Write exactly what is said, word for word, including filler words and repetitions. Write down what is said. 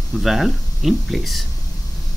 valve in place.